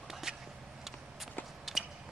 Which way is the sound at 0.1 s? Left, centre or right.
Centre.